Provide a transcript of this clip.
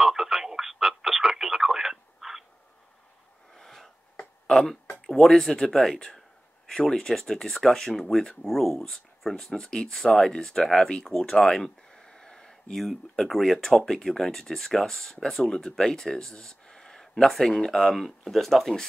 Sort of things. The scriptures are clear. What is a debate? Surely it's just a discussion with rules. For instance, each side is to have equal time. You agree a topic you're going to discuss. That's all a debate is. There's nothing. There's nothing.